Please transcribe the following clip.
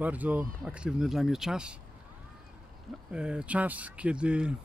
Bardzo aktywny dla mnie czas. Czas, kiedy